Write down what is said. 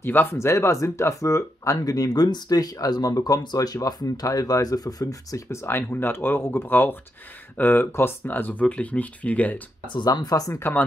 Die Waffen selber sind dafür angenehm günstig, also man bekommt solche Waffen teilweise für 50 bis 100 Euro gebraucht, kosten also wirklich nicht viel Geld. Zusammenfassend kann man